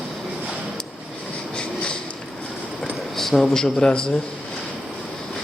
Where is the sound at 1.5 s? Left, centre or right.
Centre.